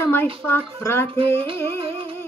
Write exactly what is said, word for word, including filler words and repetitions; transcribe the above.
Mai fac, frate.